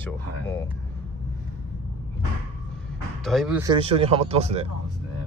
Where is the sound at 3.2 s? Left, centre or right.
Centre.